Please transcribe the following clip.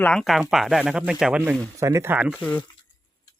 ล้างกลางป่าได้นะครับเนื่องจากว่าหนึ่งสันนิษฐานคือ